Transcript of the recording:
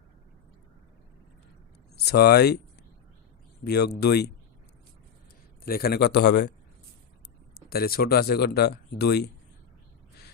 6 বিয়োগ 2, তাহলে এখানে কত হবে? তাহলে ছোট আছে কোনটা? 2।